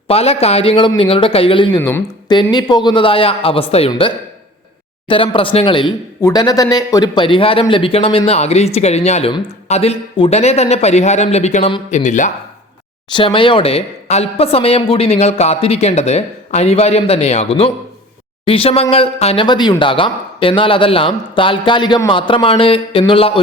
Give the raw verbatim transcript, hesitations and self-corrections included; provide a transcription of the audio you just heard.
പല കാര്യങ്ങളും നിങ്ങളുടെ കൈകളിൽ നിന്നും തെന്നിപ്പോകുന്നതായ അവസ്ഥയുണ്ട്. ഇത്തരം പ്രശ്നങ്ങളിൽ ഉടനെ തന്നെ ഒരു പരിഹാരം ലഭിക്കണമെന്ന് ആഗ്രഹിച്ചു കഴിഞ്ഞാലും അതിൽ ഉടനെ തന്നെ പരിഹാരം ലഭിക്കണം എന്നില്ല. ക്ഷമയോടെ അല്പസമയം കൂടി നിങ്ങൾ കാത്തിരിക്കേണ്ടത് അനിവാര്യം തന്നെയാകുന്നു. വിഷമങ്ങൾ അനവധിയുണ്ടാകാം, എന്നാൽ അതെല്ലാം താൽക്കാലികം മാത്രമാണ് എന്നുള്ള.